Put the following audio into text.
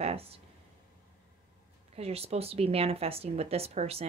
Because you're supposed to be manifesting with this person.